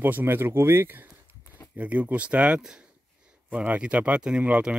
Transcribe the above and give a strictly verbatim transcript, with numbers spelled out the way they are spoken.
Poso un metre cúbic i aquí al costat, bueno, aquí tapat tenim l'altre.